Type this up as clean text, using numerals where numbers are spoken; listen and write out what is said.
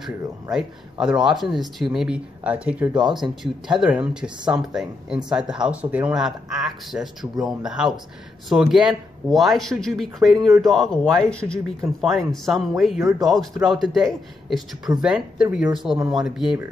Room, right? Other options is to maybe take your dogs and to tether them to something inside the house so they don't have access to roam the house. So again, why should you be crating your dog? Why should you be confining some way your dogs throughout the day? Is to prevent the rehearsal of unwanted behavior.